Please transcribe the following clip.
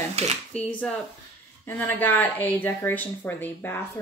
And pick these up. And then I got a decoration for the bathroom.